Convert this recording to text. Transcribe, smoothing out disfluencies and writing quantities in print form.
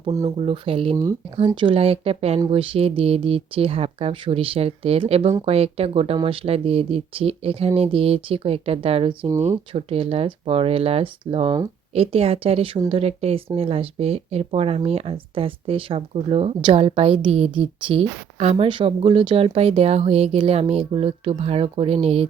সম্পূর্ণগুলো ফেলেনি। এখন চুলায় একটা প্যান বসিয়ে দিয়ে দিচ্ছি হাফ কাপ সরিষার তেল এবং কয়েকটা গোটা মশলা দিয়ে দিচ্ছি। এখানে দিয়েছি কয়েকটা দারুচিনি, ছোট এলাচ, বড় এলাচ, লং। এতে আচারে সুন্দর একটা স্মেল আসবে। এরপর আমি আস্তে আস্তে সবগুলো জলপাই দিয়ে দিচ্ছি। আমার সবগুলো জলপাই দেওয়া হয়ে গেলে আমি এগুলো একটু ভালো করে নেড়ে